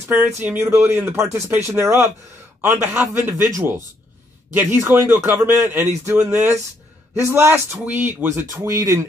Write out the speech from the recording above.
Transparency, immutability, and the participation thereof on behalf of individuals. Yet he's going to a government and he's doing this. His last tweet was a tweet in